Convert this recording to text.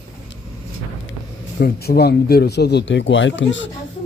그 주방 이대로 써도 되고 하여튼.